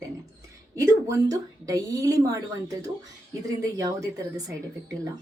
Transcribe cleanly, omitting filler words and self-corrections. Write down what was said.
ಇದು ಒಂದು ಡೈಲಿ ಮಾಡುವಂಥದ್ದು. ಇದರಿಂದ ಯಾವುದೇ ಥರದ ಸೈಡ್ ಎಫೆಕ್ಟ್ ಇಲ್ಲ.